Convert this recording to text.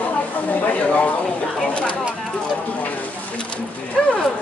ไม่เดี๋ยวเราต้องลงไปต่อ